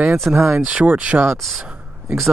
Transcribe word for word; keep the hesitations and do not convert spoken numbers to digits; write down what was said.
Vance and Hines Short Shots exhaust.